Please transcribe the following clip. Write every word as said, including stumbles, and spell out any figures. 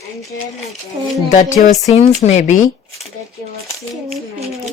That your sins may be That your sins may be.